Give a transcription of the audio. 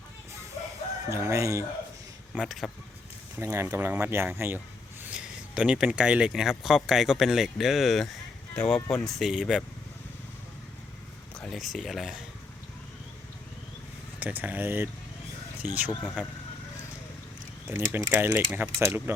ยังไม่ มัดครับ พนักงานกำลังมัดยางให้อยู่ ตัวนี้เป็นไกเหล็กนะครับ ครอบไกก็เป็นเหล็กเด้อแต่ว่าพ่นสีแบบ เขาเรียกสีอะไร คล้ายๆ สีชุบนะครับ ตัวนี้เป็นไกเหล็กนะครับ ใส่ลูกดอก